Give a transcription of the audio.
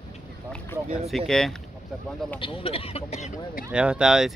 Así que observando las nubes, cómo se mueven. Eso estaba diciendo.